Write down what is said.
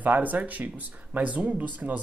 Vários artigos, mas um dos que nós